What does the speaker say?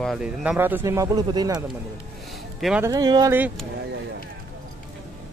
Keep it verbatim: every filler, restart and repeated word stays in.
Ali. enam ratus lima puluh betina, teman-teman. Oke, matur suwun, Ali. Ya ya ya.